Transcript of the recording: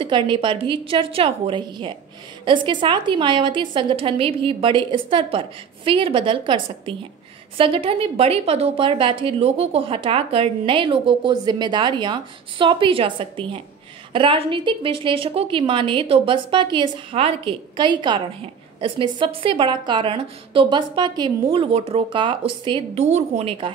करने पर भी चर्चा हो रही है। इसके साथ ही मायावती संगठन में भी बड़े स्तर पर फेरबदल कर सकती हैं। संगठन में बड़े पदों पर बैठे लोगों को हटाकर नए लोगों को जिम्मेदारियां सौंपी जा सकती हैं। राजनीतिक विश्लेषकों की माने तो बसपा की इस हार के कई कारण हैं। इसमें सबसे बड़ा कारण तो बसपा के मूल वोटरों का उससे दूर होने का है।